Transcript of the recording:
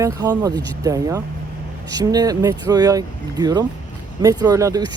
Kalmadı cidden ya. Şimdi metroya gidiyorum. Metroyla da 3